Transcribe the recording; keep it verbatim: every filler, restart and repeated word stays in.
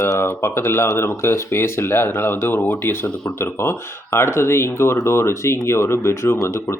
பக்கத்துலலாம் வந்து நமக்கு ஸ்பேஸ் இல்லை, அதனால் வந்து ஒரு ஓடிஎஸ் வந்து கொடுத்துருக்கோம். அடுத்தது இங்கே ஒரு டோர் வச்சு இங்கே ஒரு பெட்ரூம் வந்து கொடுத்துருக்கோம்.